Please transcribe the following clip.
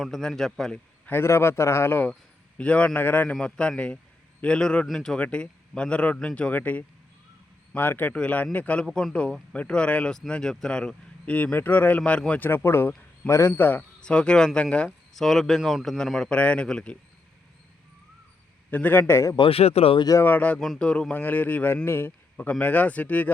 ఉంటుందని చెప్పాలి. హైదరాబాద్ తరహాలో విజయవాడ నగరాన్ని మొత్తాన్ని ఏలూరు రోడ్డు నుంచి ఒకటి, బందర్ రోడ్డు నుంచి ఒకటి, మార్కెట్ ఇలా అన్నీ కలుపుకుంటూ మెట్రో రైలు వస్తుందని చెప్తున్నారు. ఈ మెట్రో రైలు మార్గం వచ్చినప్పుడు మరింత సౌకర్యవంతంగా, సౌలభ్యంగా ఉంటుందన్నమాట ప్రయాణికులకి. ఎందుకంటే భవిష్యత్తులో విజయవాడ, గుంటూరు, మంగళగిరి ఇవన్నీ ఒక మెగా సిటీగా.